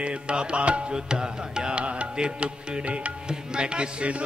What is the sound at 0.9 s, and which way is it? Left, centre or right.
Music, right.